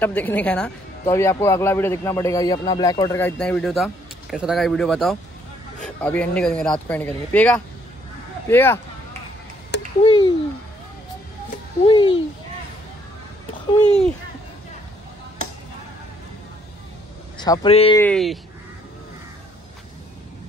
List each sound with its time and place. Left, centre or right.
0.0 s speech: centre
9.7 s a sound: left
10.0 s speech: centre
11.9 s speech: centre
13.8 s speech: centre
17.4 s speech: centre
17.9 s speech: centre